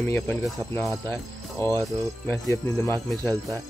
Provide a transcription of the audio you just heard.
में अपन का सपना आता है और वैसे ही अपने दिमाग में चलता है।